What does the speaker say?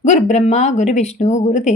Guru Brahma, Guru Vishnu, Guru.